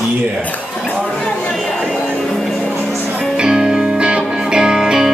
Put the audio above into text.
Yeah.